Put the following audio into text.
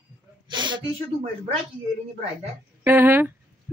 Да ты еще думаешь, брать ее или не брать, да? Ага.